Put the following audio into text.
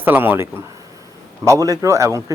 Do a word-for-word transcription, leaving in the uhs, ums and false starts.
আসসালামু আলাইকুম। বাবুল এগ্রো এবং।